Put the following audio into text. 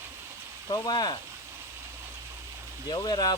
เพราะว่า เดี๋ยวเวลา